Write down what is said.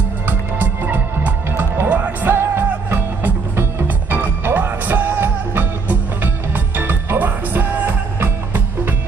Roxanne! Roxanne! Roxanne!